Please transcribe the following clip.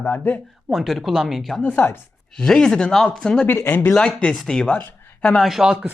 De monitörü kullanma imkanına sahipsiniz. Razer'ın altında bir Ambilight desteği var. Hemen şu alt kısımda.